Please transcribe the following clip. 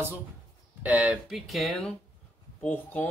Pequeno por conta.